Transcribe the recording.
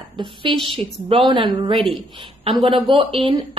The fish, it's brown and ready. I'm gonna go in.